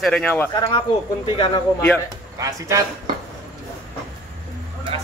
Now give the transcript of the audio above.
Ada nyawa. Sekarang aku kunti karena aku Iya. Kasih cat.